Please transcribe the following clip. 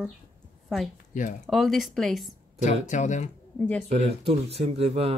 Five. Yeah. All this place. Tell them. Yes. Pero el tour siempre va.